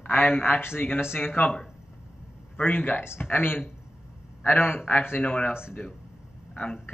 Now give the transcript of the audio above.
I'm actually gonna sing a cover for you guys. I mean, I don't actually know what else to do. I'm